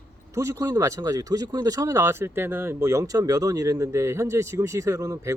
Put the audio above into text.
도지코인도 마찬가지고, 도지코인도 처음에 나왔을 때는 뭐 0. 몇 원 이랬는데 현재 지금 시세로는 100.